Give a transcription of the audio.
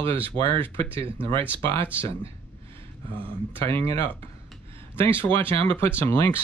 All those wires put in the right spots and tightening it up. Thanks for watching. I'm going to put some links.